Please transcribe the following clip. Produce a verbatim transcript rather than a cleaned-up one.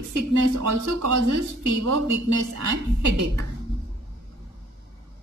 Sickness also causes fever, weakness and headache.